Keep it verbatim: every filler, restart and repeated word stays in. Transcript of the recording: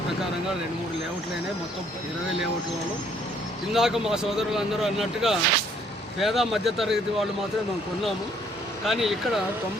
ప్రకారంగా రెండు మూడు లేఅవుట్లైనా మొత్తం ఇరవై లేఅవుట్ల వాళ్ళు. ఇందాక మా సోదరులు అందరూ అన్నట్టుగా పేద మధ్యతరగతి వాళ్ళు మాత్రమే మేము కొన్నాము. కానీ ఇక్కడ తొంభై.